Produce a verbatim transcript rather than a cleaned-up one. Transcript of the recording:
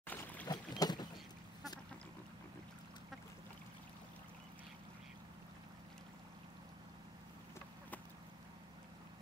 (no speech)